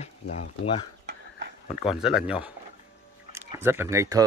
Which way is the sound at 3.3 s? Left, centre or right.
Centre.